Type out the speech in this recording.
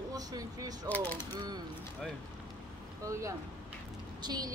Ocean cheese, oh. Ay. Oh, yan. Chili.